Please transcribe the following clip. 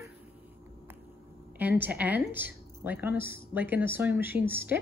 End to end, like in a sewing machine stitch.